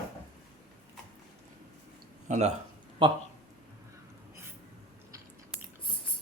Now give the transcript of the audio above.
കണ്ടാ വാ.